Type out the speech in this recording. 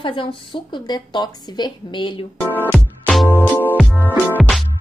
Fazer um suco detox vermelho.